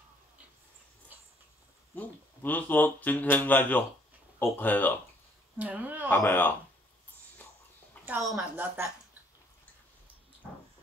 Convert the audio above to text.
嗯，不是说今天应该就 OK 了，没有，还没啊。大陆买不到蛋。